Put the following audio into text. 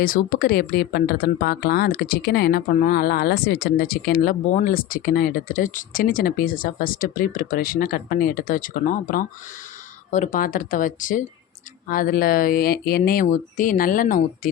உப்புக்கறி எப்படி பண்ணுறதுன்னு பார்க்கலாம். அதுக்கு சிக்கனை என்ன பண்ணணும், நல்லா அலசி வச்சுருந்த சிக்கனில் போன்லெஸ் சிக்கனை எடுத்துகிட்டு சின்ன சின்ன பீசஸாக ஃபஸ்ட்டு ப்ரீ ப்ரிப்பரேஷனாக கட் பண்ணி எடுத்து வச்சுக்கணும். அப்புறம் ஒரு பாத்திரத்தை வச்சு அதில் எண்ணெயை ஊற்றி, நல்லெண்ணெய் ஊற்றி.